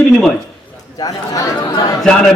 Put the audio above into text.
বিনিময়? জান।